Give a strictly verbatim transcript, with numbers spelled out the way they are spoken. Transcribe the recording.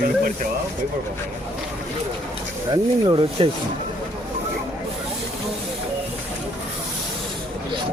Running load వచ్చేసింది.